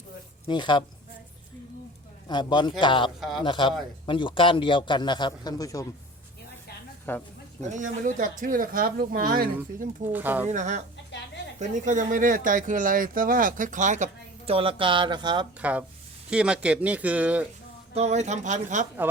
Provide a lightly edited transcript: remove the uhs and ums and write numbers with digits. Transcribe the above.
นี่ครับ บอนกาบนะครับ มันอยู่ก้านเดียวกันนะครับ ท่านผู้ชม ครับ อันนี้ยังไม่รู้จักชื่อนะครับ ลูกไม้สีชมพูตัวนี้นะฮะ ตัวนี้ก็ยังไม่แน่ใจคืออะไร แต่ว่าคล้ายๆกับจรกานะครับ ครับ ที่มาเก็บนี่คือ ก็ไว้ทำพันธุ์ครับ เอา